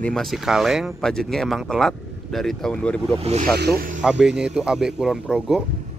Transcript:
Ini masih kaleng, pajaknya emang telat dari tahun 2021. AB-nya itu AB Kulon Progo.